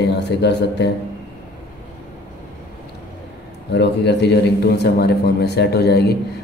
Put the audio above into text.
यहाँ से कर सकते हैं। और ओके करते जो रिंगटोन से हमारे फ़ोन में सेट हो जाएगी।